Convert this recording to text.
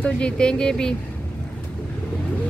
तो जीतेंगे भी।